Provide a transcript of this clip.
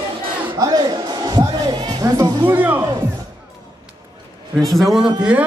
Dale, dale. Eso, Julio. 13 segundos, tiempo.